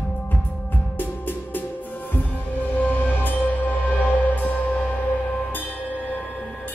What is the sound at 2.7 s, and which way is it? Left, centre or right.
Music, left.